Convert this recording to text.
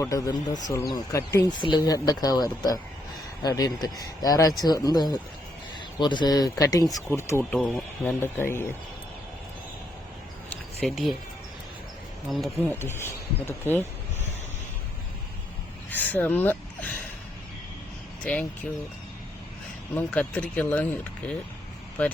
போட்டதுன்னு தான் சொல்லணும். கட்டிங்ஸில் வெண்டைக்காய் வருதா அப்படின்ட்டு யாராச்சும் வந்து ஒரு கட்டிங்ஸ் கொடுத்து விட்டுருவோம் வெண்டைக்காய் செடியை. அந்த மாதிரி இருக்குது. செம்ம. Thank you. இன்னும் கத்திரிக்காய்லாம் இருக்குது.